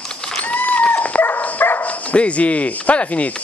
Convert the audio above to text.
Brisi, fai la finita.